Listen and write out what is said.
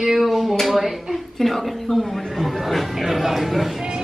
Heel mooi. Ik vind hem ook echt heel mooi.